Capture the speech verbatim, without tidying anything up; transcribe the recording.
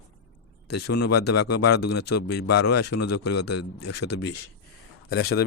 তো শূন্য বাদ দিয়ে ভাগ বারো দুগুণে চব্বিশ, বারো আর শূন্য যোগ করে কত? একশত বিশ। তাহলে একশত।